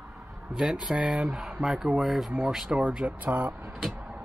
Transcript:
Vent fan, microwave, more storage up top.